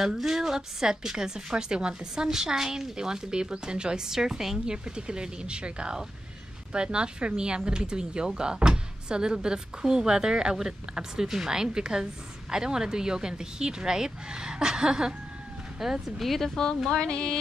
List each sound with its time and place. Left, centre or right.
0.0 s speech: centre
2.2 s speech: centre
4.8 s speech: right
16.2 s speech: centre
17.0 s music: left